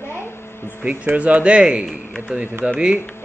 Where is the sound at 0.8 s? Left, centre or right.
Right.